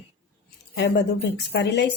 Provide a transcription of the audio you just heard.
હવે બધું મિક્સ કરી લઈશું.